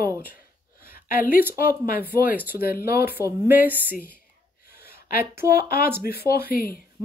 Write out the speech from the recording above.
Lord. I lift up my voice to the Lord for mercy. I pour out before him.